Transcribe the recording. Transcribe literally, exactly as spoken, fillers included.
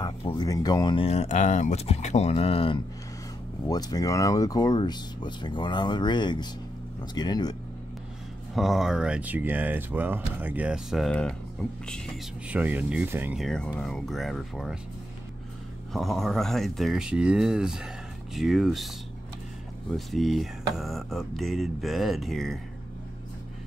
What we've been going on, what's been going on, what's been going on with the cores, what's been going on with rigs. Let's get into it. All right, you guys. Well, I guess, uh, oh, jeez, I'll show you a new thing here. Hold on, we'll grab her for us. All right, there she is, Juice, with the uh, updated bed here.